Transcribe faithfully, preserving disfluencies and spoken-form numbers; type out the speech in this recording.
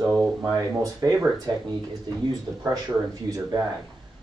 So my most favorite technique is to use the pressure infuser bag.